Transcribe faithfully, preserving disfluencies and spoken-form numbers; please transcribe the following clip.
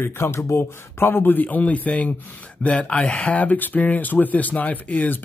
Comfortable. Probably the only thing that I have experienced with this knife is